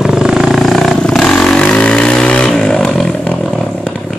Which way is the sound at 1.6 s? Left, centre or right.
Left.